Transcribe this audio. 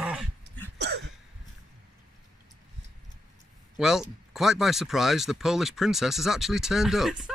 Well, quite by surprise, the Polish princess has actually turned up.